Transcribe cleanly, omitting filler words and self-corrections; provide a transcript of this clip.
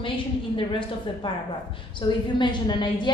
In the rest of the paragraph. So if you mention an idea.